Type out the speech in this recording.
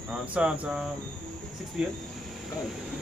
Psalms 68.